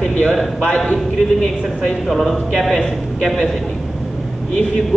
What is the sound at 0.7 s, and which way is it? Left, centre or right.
Speech, centre.